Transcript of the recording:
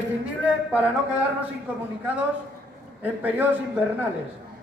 Imprescindible para no quedarnos incomunicados en periodos invernales.